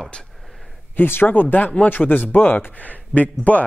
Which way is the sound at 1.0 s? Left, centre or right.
Left.